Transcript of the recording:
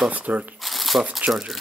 fast charger.